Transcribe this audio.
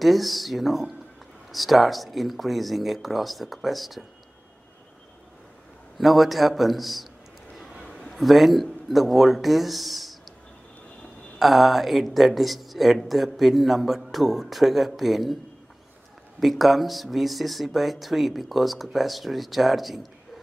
Voltage, starts increasing across the capacitor. Now what happens when the voltage at the pin number 2, trigger pin, becomes VCC by 3 because capacitor is charging.